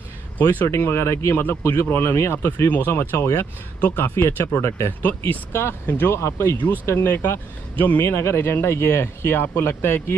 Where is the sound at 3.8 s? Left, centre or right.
Left.